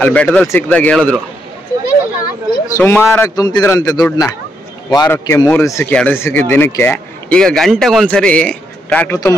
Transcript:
ಅಲ್ಲಿ ಬೆಟ್ಟದಲ್ಲಿ ಸಿಕ್ಕಿದಾಗ ಹೇಳಿದ್ರು, ಸುಮಾರಾಗಿ ತುಂಬ್ತಿದ್ರಂತೆ ದುಡ್ಡನ್ನ, ವಾರಕ್ಕೆ 3 ದಿವಸಕ್ಕೆ 2 ದಿವಸಕ್ಕೆ ದಿನಕ್ಕೆ. ಈಗ ಗಂಟೆಗೆ ಒಂದ್ಸರಿ ಟ್ರ್ಯಾಕ್ಟರ್ ತುಂಬ.